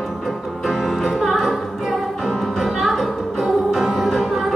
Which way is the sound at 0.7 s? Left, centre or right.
Centre.